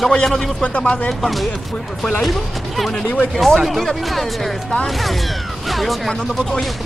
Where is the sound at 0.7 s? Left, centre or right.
Left.